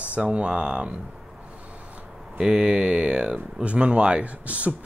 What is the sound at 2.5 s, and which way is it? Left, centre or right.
Speech, right.